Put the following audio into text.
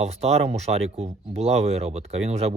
А в старому шаріку була выработка. Він вже був.